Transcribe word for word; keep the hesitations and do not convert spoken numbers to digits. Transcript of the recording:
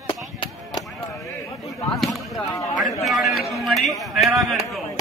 அடுத்து ஆடவிருக்கும் அணி தயாராக இருக்கும்.